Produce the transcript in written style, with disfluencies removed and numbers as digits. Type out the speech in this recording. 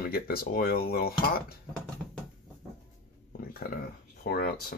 Let me get this oil a little hot. Let me kind of pour out some.